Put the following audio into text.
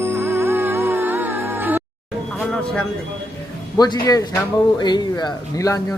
আমার নাম শ্যামদেব। বলছি যে শ্যামবাবু, এই নীলাঞ্জন।